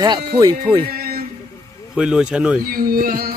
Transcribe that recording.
Phui, phui. Phui lui chanoi.